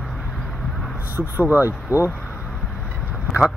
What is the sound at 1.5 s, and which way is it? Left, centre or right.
Speech, right.